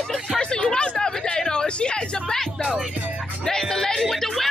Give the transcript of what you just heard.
Was cursing you out the other day though, and she had your back though. That's the lady with the